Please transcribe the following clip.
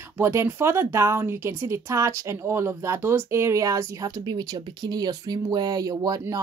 But then further down, you can see the thatch and all of that. Those areas you have to be with your bikini, your swimwear, your whatnot.